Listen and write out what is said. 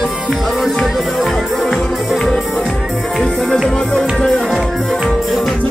సర్వశక్తి దేవా, కృపగల మా తండ్రి, నీ సన్నిధి మాతో ఉంచయ్యా.